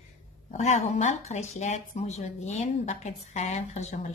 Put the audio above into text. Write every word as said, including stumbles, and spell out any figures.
وها هما القريشلات موجودين باقي سخان، خرجوا من.